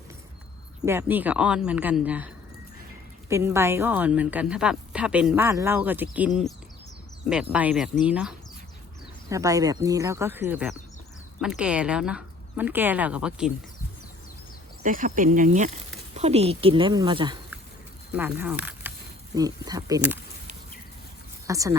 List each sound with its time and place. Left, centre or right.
0.9 s a woman's voice: centre
14.8 s speech: right
18.2 s speech: centre
21.4 s speech: centre